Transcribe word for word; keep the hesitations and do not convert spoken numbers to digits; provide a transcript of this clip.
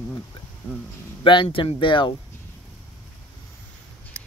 Bentonville.